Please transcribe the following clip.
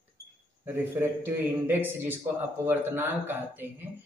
Refractive index जिसको अपवर्तनांक कहते हैं।